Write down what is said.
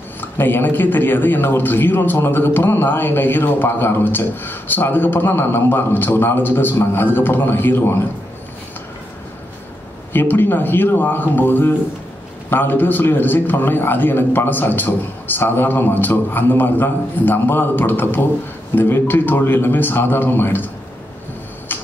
நான் எனக்கே தெரியாது, என்னை ஒருத்தர் ஹீரோன்னு சொன்னதுக்கப்புறம் தான் நான் என்னை ஹீரோவை பார்க்க ஆரம்பித்தேன். ஸோ அதுக்கப்புறம் தான் நான் நம்ப ஆரம்பித்தேன். ஒரு 4-5 பேர் சொன்னாங்க, அதுக்கப்புறம் தான் நான் ஹீரோ ஆனேன். எப்படி நான் ஹீரோ ஆகும்போது 4 பேர் சொல்லி என்னை ரிஜெக்ட் பண்ணேன், அது எனக்கு பழசாச்சோ சாதாரணமாச்சோ, அந்த மாதிரி தான் இந்த 50வது படத்தப்போ இந்த வெற்றி தோல்வி எல்லாமே சாதாரணமாயிடுது.